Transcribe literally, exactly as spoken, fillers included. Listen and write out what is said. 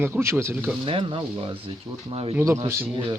Накручивается или как? Не налазить. От навіть Ну, у нас допустим, є.